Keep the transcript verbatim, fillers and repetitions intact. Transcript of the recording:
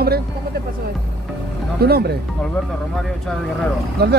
¿Cómo te pasó esto? ¿Tu nombre? Norberto Romario Chávez Guerrero. Norberto.